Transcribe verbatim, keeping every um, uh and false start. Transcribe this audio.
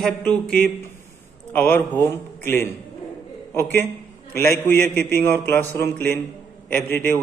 Have to keep our home clean. Okay, like we are keeping our classroom clean every day.